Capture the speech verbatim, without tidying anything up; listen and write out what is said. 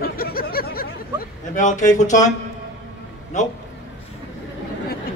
Am I okay for time? Nope.